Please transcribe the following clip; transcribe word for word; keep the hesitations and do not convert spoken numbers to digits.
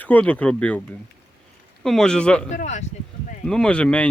Сходок робив, блін. Ну, може, за. Півторашник, то менше. Ну, може, менше.